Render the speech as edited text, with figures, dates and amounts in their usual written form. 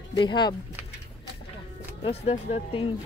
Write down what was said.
They have. Because that's the thing.